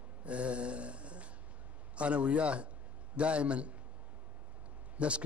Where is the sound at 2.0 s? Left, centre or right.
Right.